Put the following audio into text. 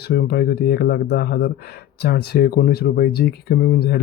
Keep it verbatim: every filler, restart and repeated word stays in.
Showroom price होती एक लाख दहा हजार चारशे एकोणवीस रुपये, जी की कमी होऊन झाली.